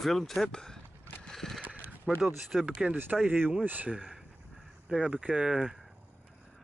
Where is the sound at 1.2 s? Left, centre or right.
Centre.